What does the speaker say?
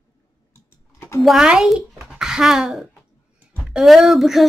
Why have... Oh, because